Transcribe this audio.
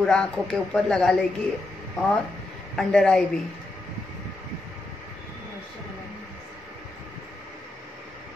पूरा आंखों के ऊपर लगा लेगी और अंडर आई भी।